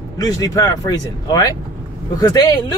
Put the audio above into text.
Loosely paraphrasing, alright? Because they ain't